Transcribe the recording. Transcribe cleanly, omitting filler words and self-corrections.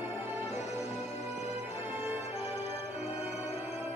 (no speech)